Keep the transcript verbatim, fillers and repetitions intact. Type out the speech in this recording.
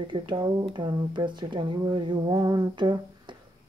Take it out and paste it anywhere you want.